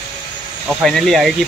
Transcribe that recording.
और फाइनली आगे की।